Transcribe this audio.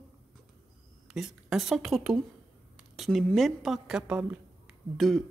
Un centre auto qui n'est même pas capable de